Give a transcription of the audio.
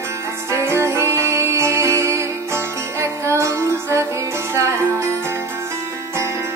I still hear the echoes of your silence.